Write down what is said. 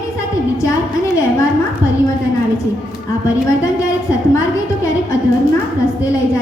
સાથે વિચાર અને વ્યવહારમાં પરિવર્તન આવે છે. આ પરિવર્તન ક્યારેક સત્માર્ગે તો ક્યારેક અધર્મના રસ્તે લઈ જાય.